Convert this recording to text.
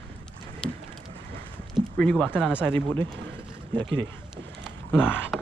When you go back to the other side of the boat there. Yeah, kitty. Nah.